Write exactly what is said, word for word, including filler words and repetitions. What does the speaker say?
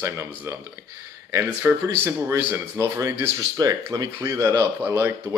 Same numbers that I'm doing. And it's for a pretty simple reason. It's not for any disrespect. Let me clear that up. I like the way